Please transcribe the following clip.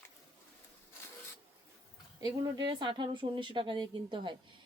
এগুলো ড্রেস 1800-1900 টাকা দিয়ে কিনতে হয়।